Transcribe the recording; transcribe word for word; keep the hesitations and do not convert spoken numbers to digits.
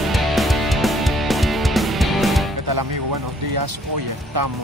¿Qué tal, amigo? Buenos días. Hoy estamos